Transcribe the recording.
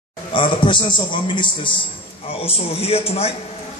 The presence of our ministers are also here tonight.